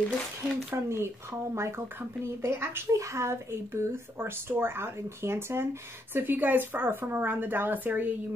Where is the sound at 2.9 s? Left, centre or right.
Right.